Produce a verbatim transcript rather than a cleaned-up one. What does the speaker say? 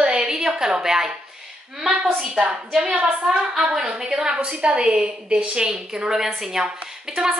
De vídeos que los veáis. Más cositas, ya me voy a pasar... Ah, bueno, me queda una cosita de, de Shein, que no lo había enseñado. Esto me ha